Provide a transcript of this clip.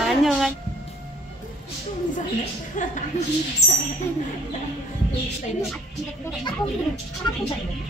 안녕.